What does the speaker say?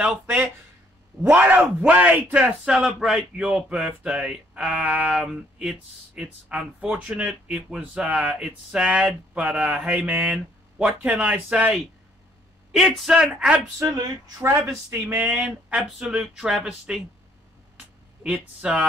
There. What a way to celebrate your birthday. It's unfortunate. It's sad, but hey man, what can I say? It's an absolute travesty, man. Absolute travesty. It's